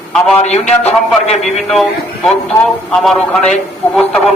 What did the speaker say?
আমার ইউনিয়ন সম্পর্কে বিভিন্ন তথ্য আমার ওখানে উপস্থাপন।